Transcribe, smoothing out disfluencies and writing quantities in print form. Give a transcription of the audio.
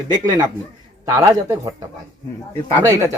দেখলেন আপনি, তারা যাতে ঘরটা পায়, আমরা এটা।